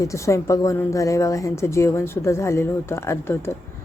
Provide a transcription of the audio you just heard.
इथं स्वयंपाक बनवून झालं आहे बघा, ह्यांचं जेवणसुद्धा झालेलं होतं अर्धं तर.